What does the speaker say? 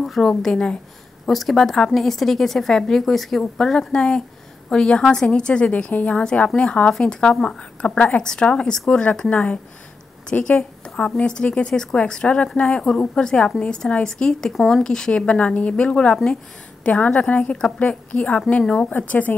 रोक देना है। उसके बाद आपने इस तरीके से फैब्रिक को इसके ऊपर रखना है और यहाँ से नीचे से देखें, यहाँ से आपने हाफ इंच का कपड़ा एक्स्ट्रा इसको रखना है, ठीक है। तो आपने इस तरीके से इसको एक्स्ट्रा रखना है और ऊपर से आपने इस तरह इसकी तिकोन की शेप बनानी है। बिल्कुल आपने ध्यान रखना है कि कपड़े की आपने नोक अच्छे से।